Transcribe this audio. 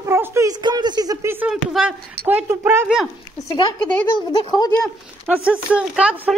Просто искам да си записвам това, което правя. Сега къде да ходя с капсули?